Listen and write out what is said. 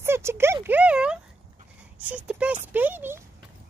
Such a good girl. She's the best baby.